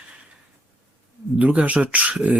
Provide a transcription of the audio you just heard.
Druga rzecz.